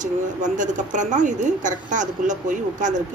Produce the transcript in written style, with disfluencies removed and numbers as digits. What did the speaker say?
வந்ததுக்கப்புறம் தான் இது கரெக்டாக அதுக்குள்ளே போய் உட்காந்துருக்கு.